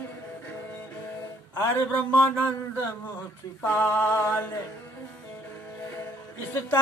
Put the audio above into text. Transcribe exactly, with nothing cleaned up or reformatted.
अरे ब्रह्मानंद मुँह छिपाले इस।